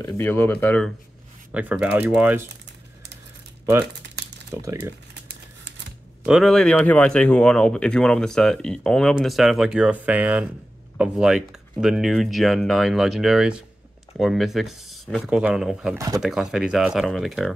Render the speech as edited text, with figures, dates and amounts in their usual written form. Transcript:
It'd be a little bit better, like for value-wise, but still take it. Literally, the only people I say who want to open, if you want to open the set, you only open the set if like you're a fan of like the new Gen 9 legendaries or mythicals. I don't know what they classify these as. I don't really care.